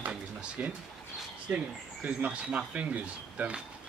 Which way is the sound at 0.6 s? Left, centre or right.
Right.